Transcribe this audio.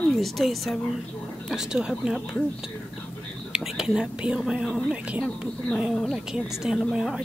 It's day 7. I still have not pooped. I cannot pee on my own. I can't poop on my own. I can't stand on my own. I